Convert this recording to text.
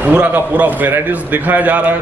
पूरा का पूरा वेराइटीज दिखाया जा रहा है।